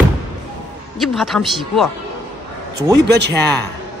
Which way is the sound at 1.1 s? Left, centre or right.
Centre.